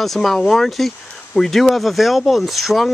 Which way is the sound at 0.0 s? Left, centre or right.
Centre.